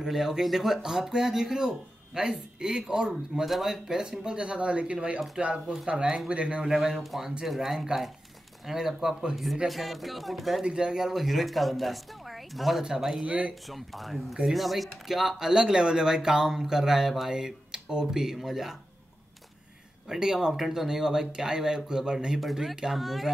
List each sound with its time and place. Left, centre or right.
0.0 s speech: centre
7.0 s speech: centre
10.6 s speech: centre
13.2 s speech: right
13.7 s speech: centre
20.1 s speech: centre
22.4 s speech: centre